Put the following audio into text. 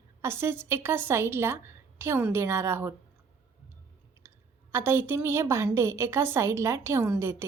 असेच एका साईडला ठेवून देणार आहोत. आता इथे मी हे भांडे एका साईडला ठेवून देते.